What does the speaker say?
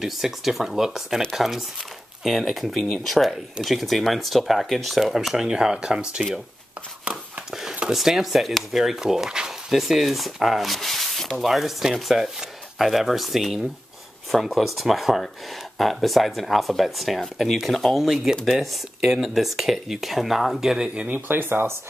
Do 6 different looks, and it comes in a convenient tray. As you can see, mine's still packaged, so I'm showing you how it comes to you. The stamp set is very cool. This is the largest stamp set I've ever seen from Close to My Heart, besides an alphabet stamp. And you can only get this in this kit. You cannot get it anyplace else.